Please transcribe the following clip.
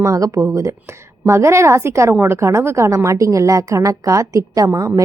போகுது. மகர ராசிக்காரவங்களோட கனவு காண மாட்டீங்கல்ல, கணக்கா திட்டமாக.